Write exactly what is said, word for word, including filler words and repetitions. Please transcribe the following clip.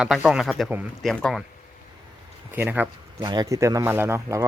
การตั้งกล้องนะครับเดี๋ยวผมเตรียมกล้องก่อน โอเคนะครับ หลังจากที่เติมน้ำมันแล้วเนาะเราก็